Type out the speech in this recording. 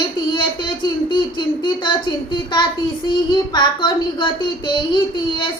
तिये ते चिंती चिंतित चिंतिता तिसीही पाक निघती तेही तिये.